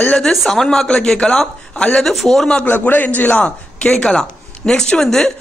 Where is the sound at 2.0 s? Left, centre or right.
Centre.